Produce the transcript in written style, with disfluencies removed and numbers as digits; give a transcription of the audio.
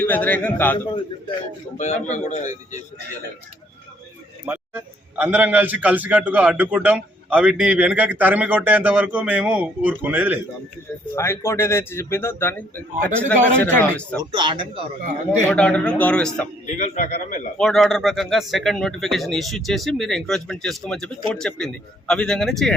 వ్యతిరేకం కాదు. 96లో కూడా ఇది చేసి తీయలేదు. అందరం కలిసికట్టుగా అడ్డుకుంటాం. వీటిని వెనుకకి తరిమి కొట్టేంత వరకు మేము ఊరుకునేది లేదు. హైకోర్టు ఏదైతే చెప్పిందో దాన్ని ఖచ్చితంగా శిరసావహిస్తాం. కోర్టు ఆర్డర్ను గౌరవిస్తాం. కోర్టు ఆర్డర్ ప్రకారంగా second notification issue చేసి మీరు ఎంక్రోచ్మెంట్ చేసుకోమని చెప్పి కోర్టు చెప్పింది. ఆ విధంగానే చేయండి.